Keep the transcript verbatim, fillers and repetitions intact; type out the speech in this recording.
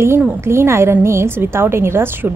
Clean, clean iron nails without any rust should.